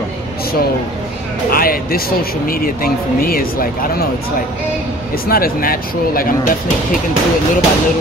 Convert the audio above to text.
So this social media thing for me is like, I don't know, it's like, it's not as natural. Like I'm definitely kicking to it little by little.